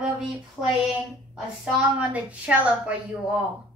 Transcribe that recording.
Will be playing a song on the cello for you all.